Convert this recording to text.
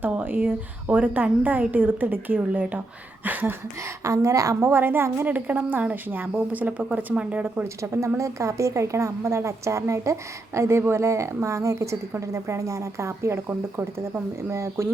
ഈ ഓരോ തണ്ടായിട്ട് ഇറുത്തെടുക്കുകയുള്ളൂ കേട്ടോ. അങ്ങനെ അമ്മ പറയുന്നത് അങ്ങനെ എടുക്കണം എന്നാണ്. പക്ഷെ ഞാൻ പോകുമ്പോൾ ചിലപ്പോൾ കുറച്ച് മണ്ടയോടെ പൊളിച്ചിട്ട് അപ്പം നമ്മൾ കാപ്പിയൊക്കെ കഴിക്കണം. അമ്മ ദാണ്ട് അച്ചാറിനായിട്ട് ഇതേപോലെ മാങ്ങയൊക്കെ ചെത്തിക്കൊണ്ടിരുന്നപ്പോഴാണ് ഞാൻ ആ കാപ്പി അവിടെ കൊണ്ട് കൊടുത്തത്. അപ്പം കുഞ്ഞ്.